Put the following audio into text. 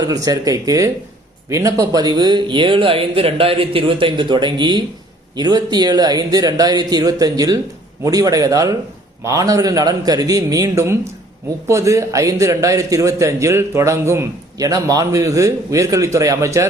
சேர்க்கைக்கு விண்ணப்ப பதிவு 7/5/2025 தொடங்கி 27/5/2025இல் முடிவடைவதால் மாணவர்கள் நலன் கருதி மீண்டும் 30/5/2025இல் தொடங்கும் என மாண்புமிகு உயர்கல்வித்துறை அமைச்சர்.